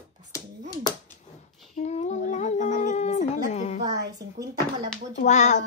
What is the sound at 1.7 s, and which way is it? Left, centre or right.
Humming, left.